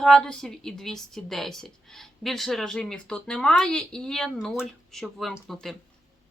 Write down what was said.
Градусів і 210. Більше режимів тут немає, і 0, щоб вимкнути.